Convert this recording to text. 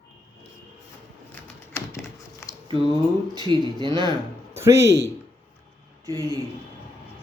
2 3, তাই না? 3। 3।